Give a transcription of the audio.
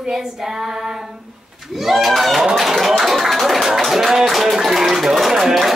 Hvězdám. No, dobré, Terky, dobré.